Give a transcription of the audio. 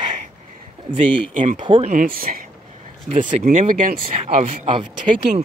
The importance, the significance of taking